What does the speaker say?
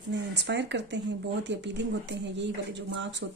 Inspire करते हैं, बहुत ही अपीलिंग होते हैं यही वाले जो मार्क्स होते।